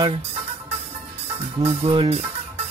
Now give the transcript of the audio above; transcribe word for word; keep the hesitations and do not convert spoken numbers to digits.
Google.